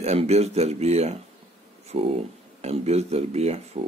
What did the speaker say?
أمبير تربيع في أوم، أمبير تربيع في أوم.